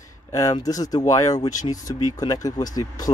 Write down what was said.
This is the wire which needs to be connected with the